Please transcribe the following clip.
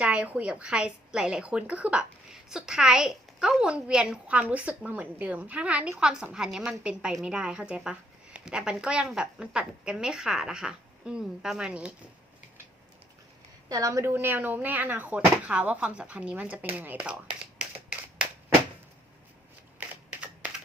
ใจคุยกับใครหลาย ๆ คนก็คือแบบสุดท้ายก็วนเวียนความรู้สึกมาเหมือนเดิมทั้งๆที่ความสัมพันธ์เนี้ยมันเป็นไปไม่ได้เข้าใจปะแต่มันก็ยังแบบมันตัดกันไม่ขาดอะค่ะ ประมาณนี้ เดี๋ยวเรามาดูแนวโน้มในอนาคตนะคะ ว่าความสัมพันธ์นี้มันจะเป็นยังไงต่อ